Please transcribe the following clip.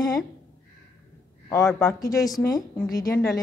हैं और बाकी जो इसमें इंग्रेडिएंट डले।